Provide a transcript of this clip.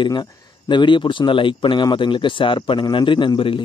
இந்த வீடியோ பிடிச்சிருந்தா லைக் பண்ணுங்கள், மற்றவங்களுக்கு ஷேர் பண்ணுங்கள். நன்றி நண்பர்களே.